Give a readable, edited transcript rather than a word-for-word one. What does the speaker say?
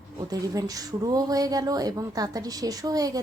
ওদের ইভেন্ট শুরুও হয়ে গেল এবং তাড়াতাড়ি শেষও হয়ে গেছে।